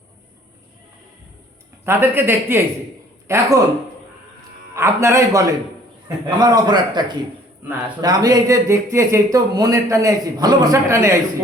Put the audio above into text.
তাদেরকে দেখতে আইছি। এখন আপনারাই বলেন আমার অপরাধটা কি? না, তা আমি এই যে দেখতে এসেছি, এই তো মনের টানে আইছি, ভালোবাসার টানে আইছি।